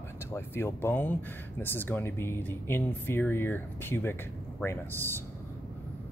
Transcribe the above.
Until I feel bone, and this is going to be the inferior pubic ramus.